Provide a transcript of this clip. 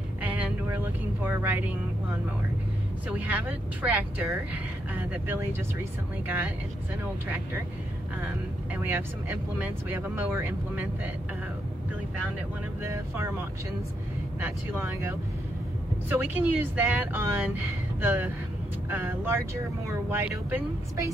And we're looking for a riding lawnmower. So we have a tractor that Billy just recently got. It's an old tractor. And we have some implements. We have a mower implement that Billy found at one of the farm auctions not too long ago. So we can use that on the larger, more wide open spaces.